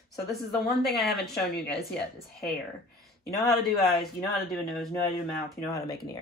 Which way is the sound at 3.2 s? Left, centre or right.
Centre.